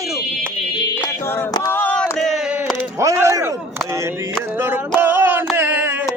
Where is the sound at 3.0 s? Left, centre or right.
Right.